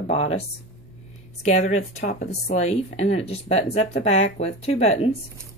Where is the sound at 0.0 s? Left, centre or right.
Left.